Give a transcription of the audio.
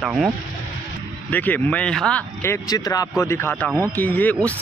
हूँ। देखिए, मैं यहाँ एक चित्र आपको दिखाता हूँ कि ये उस